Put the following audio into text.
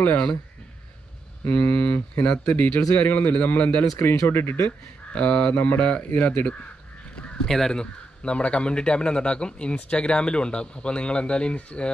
ഉള്ളതാണ്. ഇതിനകത്ത് ഡീറ്റെയിൽസ് കാര്യങ്ങളൊന്നും ഇല്ല. നമ്മൾ എന്തായാലും സ്ക്രീൻഷോട്ട് ഇട്ടിട്ട് നമ്മുടെ ഇതിനകത്തിടും. ഏതായിരുന്നു നമ്മുടെ കമ്മ്യൂണിറ്റി ടാബിനകത്തുണ്ടാക്കും, ഇൻസ്റ്റാഗ്രാമിലും ഉണ്ടാകും. അപ്പോൾ നിങ്ങൾ എന്തായാലും.